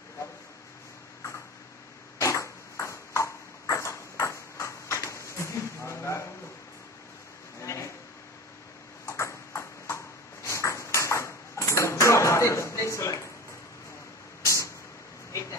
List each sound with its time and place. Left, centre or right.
2.1 s ping: left
7.6 s a sound: left
9.0 s ping: left
14.4 s vehicle: left